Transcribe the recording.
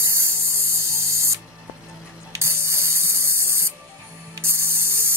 (no speech)